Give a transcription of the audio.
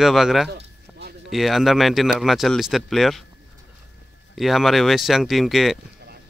बागरा, ये under 19 Arunachal state player, ये हमारे वेस्ट सियांग टीम के।